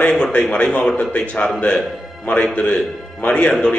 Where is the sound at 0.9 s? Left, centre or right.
Left.